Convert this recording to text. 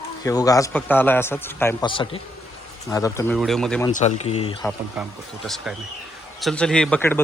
हे उगा आज फक्त आलाय असंच टाइमपाससाठी. आता तुम्ही व्हिडिओमध्ये म्हणसाल की हा पण काम करतो, तसं काय नाही. चल चल, हे बकेट.